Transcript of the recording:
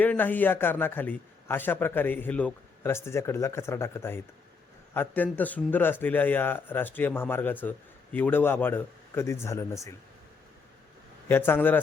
वेळ नाही या कारणाखाली अशा प्रकारे हे लोक रस्त्याच्या कडेला कचरा टाकत आहेत. अत्यंत सुंदर असलेल्या या राष्ट्रीय महामार्गाचं एवढं वाभाडं कधीच झालं नसेल. या चांगल्या.